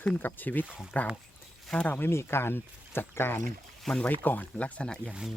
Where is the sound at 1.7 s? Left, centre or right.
Centre.